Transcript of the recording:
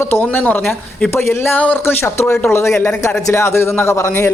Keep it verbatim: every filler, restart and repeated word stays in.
തോന്നുന്നതെന്ന് പറഞ്ഞാൽ ഇപ്പോൾ എല്ലാവർക്കും ശത്രുവായിട്ടുള്ളത്, എല്ലാവരും കരച്ചില്ല അത് ഇതെന്നൊക്കെ പറഞ്ഞ്.